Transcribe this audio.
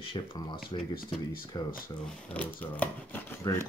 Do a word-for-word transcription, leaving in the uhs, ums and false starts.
Shipped from Las Vegas to the East Coast, so that was uh, very